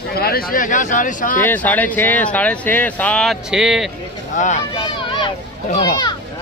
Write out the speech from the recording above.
6,500, 6.5, 6.5, 6.5, 7, 6. हाँ।